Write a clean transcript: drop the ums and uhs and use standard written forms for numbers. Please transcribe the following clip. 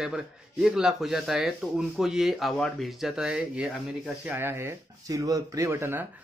1 लाख हो जाता है तो उनको ये अवार्ड भेज जाता है। ये अमेरिका से आया है silver play button.